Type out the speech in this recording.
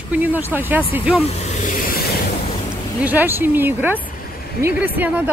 Не нашла. Сейчас идем в ближайший Мигрос. Мигрос я надо.